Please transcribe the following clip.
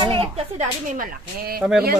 Maliit kasi, daddy, may malaki. Ah, meron.